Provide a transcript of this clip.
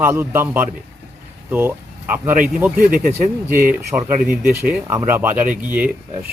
আলুর দাম বাড়বে। তো আপনারা ইতিমধ্যেই দেখেছেন যে সরকারি নির্দেশে আমরা বাজারে গিয়ে